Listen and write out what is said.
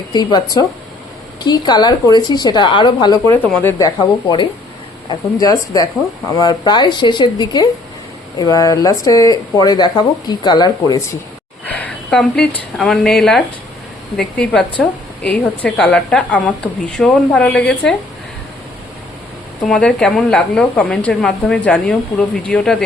দেখতেই পাচ্ছ কি কালার করেছি, সেটা আরও ভালো করে তোমাদের দেখাবো পরে। এখন জাস্ট দেখো আমার প্রায় শেষের দিকে, এবার লাস্টে পরে দেখাবো কি কালার করেছি। কমপ্লিট আমার নেইল আর্ট, দেখতেই পাচ্ছ এই হচ্ছে কালারটা। আমার তো ভীষণ ভালো লেগেছে। তোমাদের কেমন লাগলো কমেন্টের মাধ্যমে জানিও। পুরো ভিডিওটা।